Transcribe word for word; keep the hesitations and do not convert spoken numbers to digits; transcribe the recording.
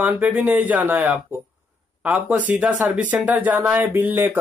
पे भी नहीं जाना है आपको, आपको सीधा सर्विस सेंटर जाना है बिल लेकर।